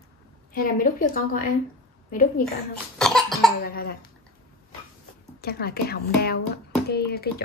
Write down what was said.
Hay là mày đút cho con ăn? Mày đút gì cả không? Rồi, thôi thôi. Chắc là cái họng đau á, cái chỗ.